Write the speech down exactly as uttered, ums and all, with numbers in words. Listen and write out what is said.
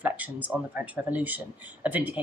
Reflections on the French Revolution, a vindication.